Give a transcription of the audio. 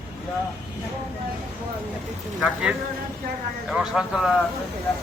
জাকির এবং সঞ্চালনা।